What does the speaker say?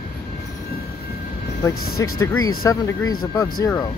Like 6 degrees, 7 degrees above zero.